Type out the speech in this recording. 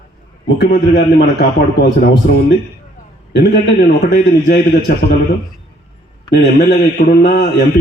ముఖ్యమంత్రి గారిని మనం కాపాడుకోవాల్సిన అవసరం ఉంది. ఎందుకంటే నేను ఒకటైతే నిజాయితీగా చెప్పగలను, నేను ఎమ్మెల్యేగా ఇక్కడున్నా, ఎంపీ.